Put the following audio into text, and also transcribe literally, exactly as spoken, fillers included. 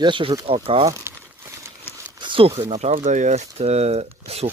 Pierwszy rzut oka. Suchy, naprawdę jest suchy.